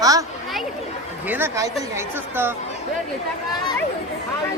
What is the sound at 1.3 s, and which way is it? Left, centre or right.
Speech, centre.